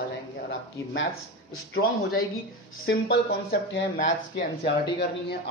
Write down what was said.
जाएंगे और आपकी मैथ्स स्ट्रांग हो जाएगी। सिंपल कॉन्सेप्ट है मैथ्स के, एनसीईआरटी करनी है।